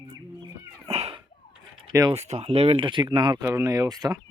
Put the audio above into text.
এই অবস্থা, লেভেলটা ঠিক না হওয়ার কারণে এই অবস্থা।